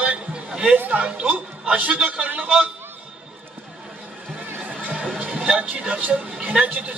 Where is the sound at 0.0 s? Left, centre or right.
Right.